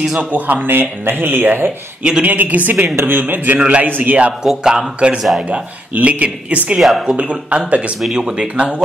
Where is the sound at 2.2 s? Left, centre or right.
Right.